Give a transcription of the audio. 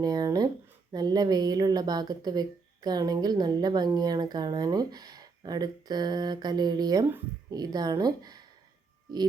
തന്നെയാണ്. നല്ല വെയിലുള്ള ഭാഗത്ത് വെക്കുകയാണെങ്കിൽ നല്ല ഭംഗിയാണ് കാണാൻ. അടുത്ത കലേഡിയം ഇതാണ്.